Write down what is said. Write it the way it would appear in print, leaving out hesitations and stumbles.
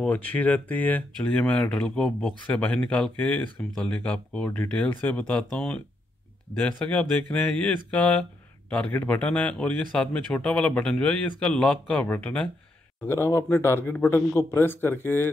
वो अच्छी रहती है। चलिए मैं ड्रिल को बॉक्स से बाहर निकाल के इसके मुतालिक आपको डिटेल से बताता हूँ। जैसा कि आप देख रहे हैं ये इसका टारगेट बटन है और ये साथ में छोटा वाला बटन जो है ये इसका लॉक का बटन है। अगर आप अपने टारगेट बटन को प्रेस करके